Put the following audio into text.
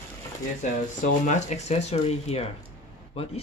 There's so much accessory here. What is